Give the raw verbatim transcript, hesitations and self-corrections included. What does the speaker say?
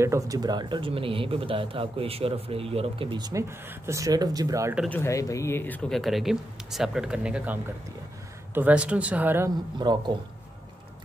Of Gibraltar जो मैंने यहीं पे बताया था आपको एशिया और यूरोप के बीच में, तो स्ट्रेट ऑफ जिब्राल्टर जो है भाई ये इसको क्या करेगी, सेपरेट करने का काम करती है। तो वेस्टर्न सहारा मोरक्को।